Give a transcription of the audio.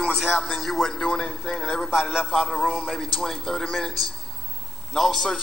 Was happening, you wasn't doing anything, and everybody left out of the room maybe 20, 30 minutes. And all of a sudden,